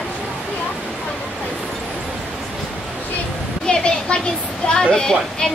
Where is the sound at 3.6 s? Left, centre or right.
Left.